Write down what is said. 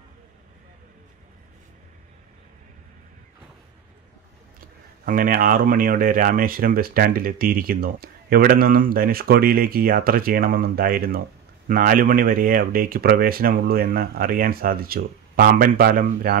അങ്ങനെ 6 മണിയോടെ രാമേശ്വരം ബസ് സ്റ്റാൻഡിൽ എത്തിയിരിക്കുന്നു. ഇവിടെ നിന്നും ധനുഷ്കോടിയിലേക്ക് യാത്ര ചെയ്യണമെന്നുണ്ടായിരുന്നു. 4 മണി വരെയേ അവിടേക്ക് പ്രവേശനമുള്ളൂ എന്ന് അറിയാൻ സാധിച്ചു. പാമ്പൻ പാലം.